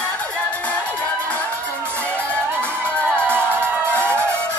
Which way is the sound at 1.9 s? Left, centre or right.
Centre.